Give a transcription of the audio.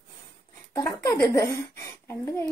തുറക്കരുത്, രണ്ട് കൈ.